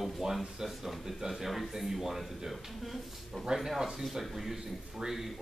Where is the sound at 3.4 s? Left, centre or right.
Centre.